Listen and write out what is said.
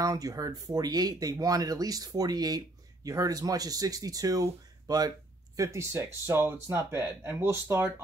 You heard 48. They wanted at least 48. You heard as much as 62, but 56. So it's not bad. And we'll start.